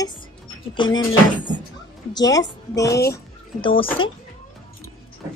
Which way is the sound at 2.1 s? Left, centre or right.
Centre.